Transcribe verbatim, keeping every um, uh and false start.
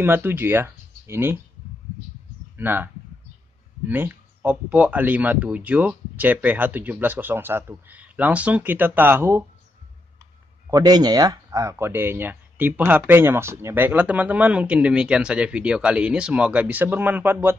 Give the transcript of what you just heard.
Lima tujuh ya. Ini. Nah, ini Oppo A lima tujuh C P H tujuh belas nol satu. Langsung kita tahu kodenya ya. Ah, kodenya, tipe H P-nya maksudnya. Baiklah teman-teman, mungkin demikian saja video kali ini. Semoga bisa bermanfaat buat